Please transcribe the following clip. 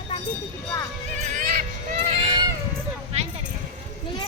தம்பி தூக்கிட்டு வா.